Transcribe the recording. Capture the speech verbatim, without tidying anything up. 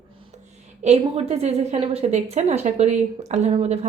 এই মুহূর্তে যে যেখানে বসে দেখছেন, আশা করি আল্লাহর মধ্যে।